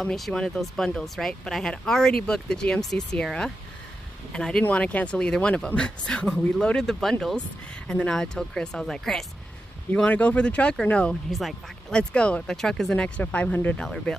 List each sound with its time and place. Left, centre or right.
0.0 s speech: centre
9.9 s speech: centre
13.2 s speech: left
13.8 s speech: centre